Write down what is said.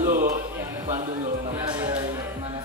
Dulu, yang depan dulu. Ya. Mana?